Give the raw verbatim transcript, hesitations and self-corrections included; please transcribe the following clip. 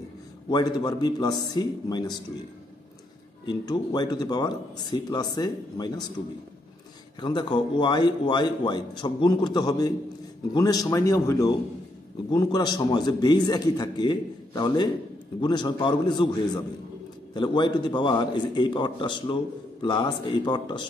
Y to the power B plus C minus two A into Y to the power C plus A minus two B. এখন দেখো Y Y Y সব গুণ করতে হবে। গুণের সময় নিয়ম হইল গুণ করার সময় যে বেজ একই থাকে তাহলে গুণের সময় পাওয়ারগুলি যোগ হয়ে যাবে। তাহলে Y to the পাওয়ার এই যে এই পাওয়ারটা আসলো প্লাস এই পাওয়ারটা আসলো।